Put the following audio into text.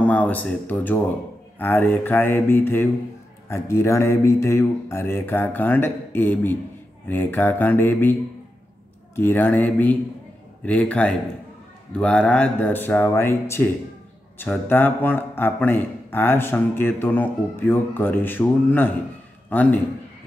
આવશે. તો જો આ રેખા એ બી થયું, આ કિરણ એ બી થયું, આ રેખાખંડ એ બી, રેખાખંડ એ બી, કિરણ એ બી, રેખા એ બી દ્વારા દર્શાવાય છે. છતાં પણ આપણે આ સંકેતોનો ઉપયોગ કરીશું નહીં અને.